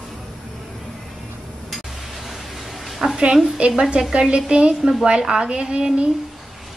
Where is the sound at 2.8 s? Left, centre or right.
Centre.